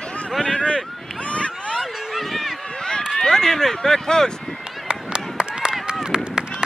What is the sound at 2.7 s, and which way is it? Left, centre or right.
Run, centre.